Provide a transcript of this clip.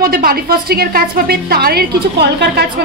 মধ্যে বালি ফস্টিং এর কাজ পাবে, তারের কিছু কলকার কাজ পাবে।